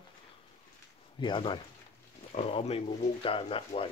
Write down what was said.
Yeah, I know. I mean, we'll walk down that way.